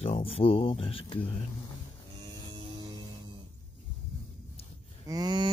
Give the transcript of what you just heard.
All full, that's good.